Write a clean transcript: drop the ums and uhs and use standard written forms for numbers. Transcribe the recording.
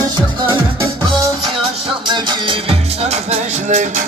Yaşındayım, 16 yaştan beri bir sen peşindeyim.